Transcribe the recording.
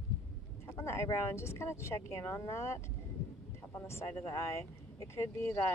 Tap on the eyebrow and just kind of check in on that. Tap on the side of the eye. It could be that